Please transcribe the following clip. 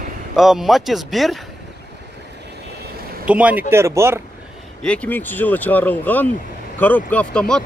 Матиз 1, туманниктер бар, 2000 жылы чыгарылган, коробка автомат.